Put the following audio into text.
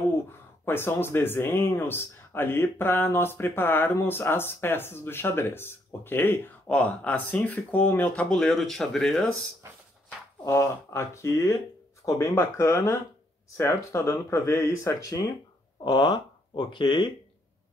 Quais são os desenhos ali para nós prepararmos as peças do xadrez, ok? Ó, assim ficou o meu tabuleiro de xadrez, ó, aqui, ficou bem bacana, certo? Tá dando para ver aí certinho, ó, ok?